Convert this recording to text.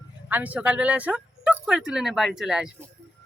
আমি সকালবেলা এসে টুক করে তুলে নিয়ে বাড়ি চলে আসবো।